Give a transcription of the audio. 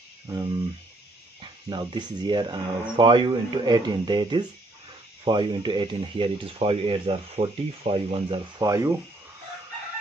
Now this is here 5 into 18, that is 5 into 18. Here it is 5 8s are 40, 5 ones are 5.